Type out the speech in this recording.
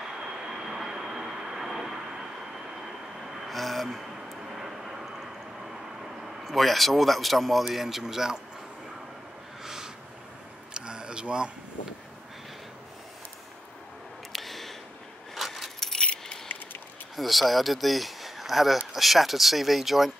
Well, yeah, so all that was done while the engine was out as well. As I say, I had a shattered CV joint.